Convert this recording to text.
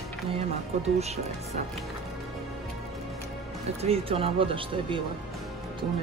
Nema, kod duše je sad. Eto vidite ona voda što je bila tu.